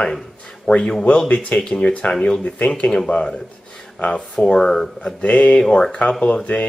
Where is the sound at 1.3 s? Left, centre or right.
Left.